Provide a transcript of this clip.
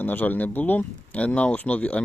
На жаль, не було. На основі.